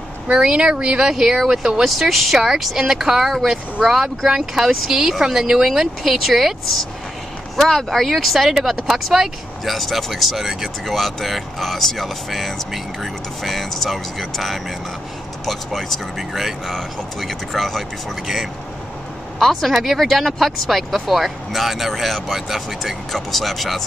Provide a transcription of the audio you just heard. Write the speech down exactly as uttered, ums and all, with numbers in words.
Marina Riva here with the Worcester Sharks in the car with Rob Gronkowski from the New England Patriots. Rob, are you excited about the puck spike? Yes, definitely excited to get to go out there, uh, see all the fans, meet and greet with the fans. It's always a good time, and uh, the puck spike's gonna be great. Uh, hopefully get the crowd hyped before the game. Awesome. Have you ever done a puck spike before? No, I never have, but I definitely taken a couple slap shots.